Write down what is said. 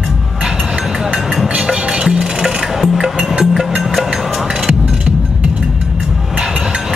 (no speech)